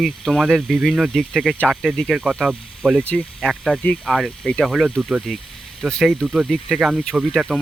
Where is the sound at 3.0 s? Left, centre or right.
Left.